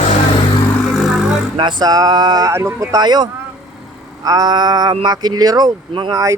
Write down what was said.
Nasa ano po tayo? McKinley Road, mga idol.